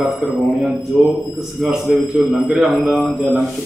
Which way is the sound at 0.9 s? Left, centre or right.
Right.